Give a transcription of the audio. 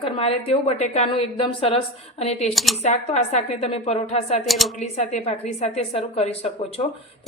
મારે તેવું બટેકાનું એકદમ સરસ અને ટેસ્ટી શાક. તો આ શાકને તમે પરોઠા સાથે, રોટલી સાથે, ભાખરી સાથે સર્વ કરી શકો છો.